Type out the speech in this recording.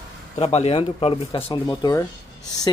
Trabalhando para a lubrificação do motor.